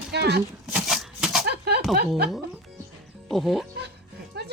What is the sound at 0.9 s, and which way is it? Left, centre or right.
Shuffling cards, centre.